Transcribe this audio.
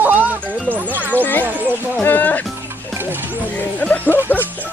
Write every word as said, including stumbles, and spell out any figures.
โอ้หล่นแล้วโลภมากโลภมาก เออ เพื่อนเลย